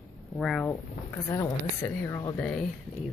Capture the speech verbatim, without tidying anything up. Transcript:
route because I don't want to sit here all day either.